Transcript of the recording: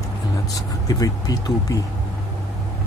And let's activate P2P.